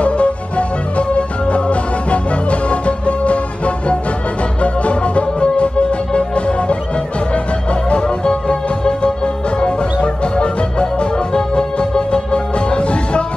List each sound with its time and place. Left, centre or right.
0.0 s music: left
8.2 s music: left